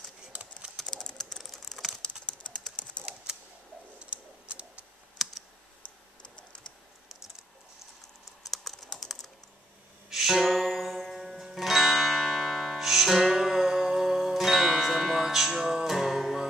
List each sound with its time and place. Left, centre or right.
0.3 s typing: right
0.7 s typing: centre
1.4 s typing: centre
2.8 s typing: centre
4.0 s a sound: right
5.2 s computer keyboard: centre
8.5 s typing: centre
10.0 s music: centre